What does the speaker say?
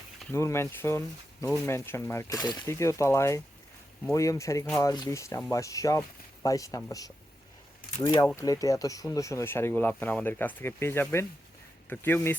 নূর mansion, নূর mansion মার্কেটের তৃতীয় তলায় Mariam শাড়িঘর, 20 number shop, 22 number shop. দুই আউটলেটে এত সুন্দর সুন্দর শাড়িগুলো আপনারা আমাদের কাছ থেকে পেয়ে যাবেন। তো কেউ মিস